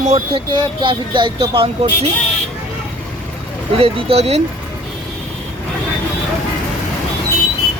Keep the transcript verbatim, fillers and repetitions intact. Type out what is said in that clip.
মোড় থেকে ট্রাফিক দায়িত্ব পালন করছি ঈদের দ্বিতীয় দিন।